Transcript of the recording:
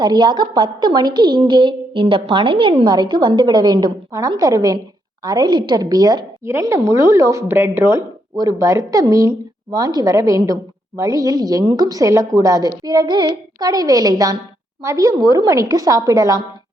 சரியாக 10 மணிக்கு இங்கே இந்த பணம் என் அறைக்கு வந்துவிட வேண்டும். பணம் தருவேன். அரை லிட்டர் பியர், 2 முழு loaf bread role, ஒரு வறுத்த மீன் வாங்கி வர வேண்டும். வழியில் எங்கும் செல்லக்கூடாது. பிறகு கடை வேலைதான். மதியம் 1 மணிக்கு சாப்பிடலாம்.